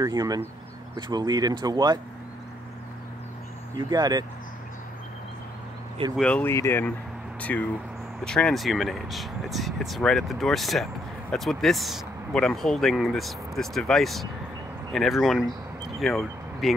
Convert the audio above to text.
Interhuman, which will lead into what? You got it. It will lead in to the transhuman age. It's right at the doorstep. That's what I'm holding this device, and everyone, you know, being